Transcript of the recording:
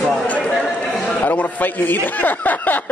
I don't want to fight you either.